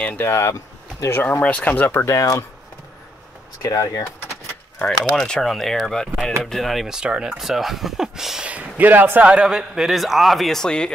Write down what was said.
And there's our armrest, comes up or down. Let's get out of here. All right, I want to turn on the air, but I ended up not even starting it. So get outside of it. It is obviously